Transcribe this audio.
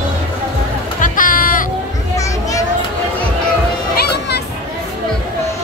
Kakak. Lemas.